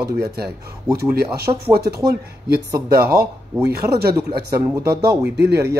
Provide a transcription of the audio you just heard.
العضوية تاعي، وتولي à chaque fois تدخل يتصداها ويخرج هذوك الأجسام المضادة ويدير لي.